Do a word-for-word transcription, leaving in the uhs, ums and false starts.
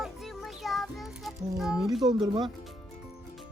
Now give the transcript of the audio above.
Oo, neli dondurma?